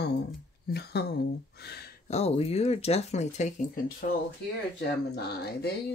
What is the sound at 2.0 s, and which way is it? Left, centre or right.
Speech, left.